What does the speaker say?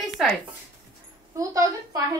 Size 2500.